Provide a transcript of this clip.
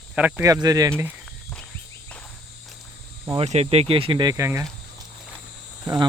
కరెక్ట్గా అబ్జర్వ్ చేయండి. మామిడి చెట్టు ఎక్కేసిండు ఏకంగా.